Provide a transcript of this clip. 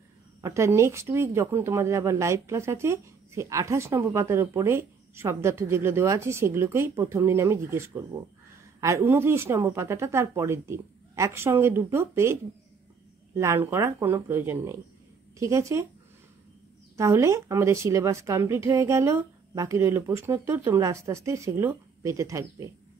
অর্থাৎ next week যখন তোমাদের আবার লাইভ ক্লাস আছে, সেই 28 নম্বর পাতার উপরে শব্দার্থ যেগুলো দেওয়া আছে সেগুলোকেই প্রথম দিন আমি জিজ্ঞেস করব। আর 29 নম্বর পাতাটা তার পরের দিন। একসঙ্গে দুটো পেজ লার্ন করার কোনো প্রয়োজন নেই, ঠিক আছে? তাহলে আমাদের সিলেবাস কমপ্লিট হয়ে গেল। বাকি রইল প্রশ্নোত্তর, তোমরা আস্তে আস্তে সেগুলো পেতে থাকবে।